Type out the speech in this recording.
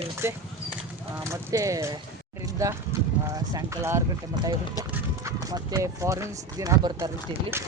ಇರುತ್ತೆ. ಮತ್ತು ರಿಂದ ಸಾಯಂಕಾಲ 6 ಗಂಟೆ ಮಟ್ಟ ಇರುತ್ತೆ. ಮತ್ತು ಫಾರಿನ್ಸ್ ದಿನ ಬರ್ತಾರಂತೆ ಇಲ್ಲಿ.